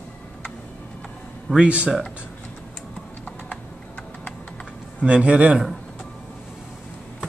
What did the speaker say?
Reset. And then hit enter.